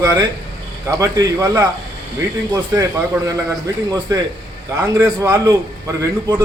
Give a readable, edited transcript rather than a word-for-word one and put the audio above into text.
గారే. కాబట్టి ఇవాళ మీటింగ్కి వస్తే 11 గంటల కానీ మీటింగ్ వస్తే కాంగ్రెస్ వాళ్ళు మరి వెన్నుపోటు.